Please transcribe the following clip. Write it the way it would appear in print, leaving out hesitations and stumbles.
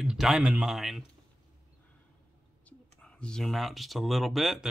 Diamond Mine. Zoom out just a little bit.